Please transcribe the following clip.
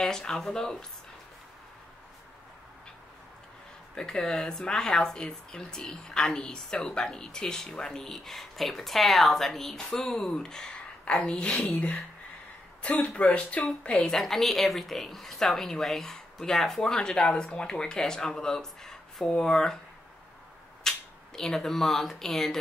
Cash envelopes, because my house is empty. I need soap, I need tissue, I need paper towels, I need food, I need toothbrush, toothpaste, I need everything. So anyway, we got $400 going toward cash envelopes for the end of the month. And